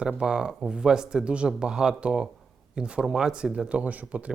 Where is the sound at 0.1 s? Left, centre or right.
Centre.